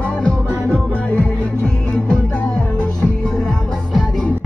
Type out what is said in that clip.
Numai, numai ei, chipul tău și dragostea din.